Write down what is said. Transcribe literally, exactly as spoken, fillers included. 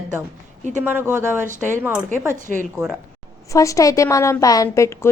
ఇది మన గోదావరి స్టైల్ మామిడికాయ పచ్చిరొయ్యల కూర. ఫస్ట్ అయితే మనం ప్యాన్ పెట్టుకుని.